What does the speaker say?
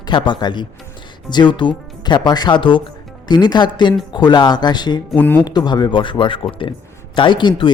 খ্যাপাকালী। যেহেতু খ্যাপা সাধক, তিনি থাকতেন খোলা আকাশে, উন্মুক্তভাবে বসবাস করতেন, তাই কিন্তু।